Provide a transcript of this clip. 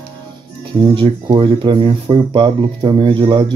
Quem indicou ele para mim foi o Pablo, que também é de lá de